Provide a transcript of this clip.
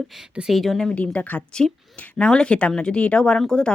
তো সেই জন্য আমি ডিমটা খাচ্ছি, না হলে খেতাম না। যদি এটাও বারণ করতো।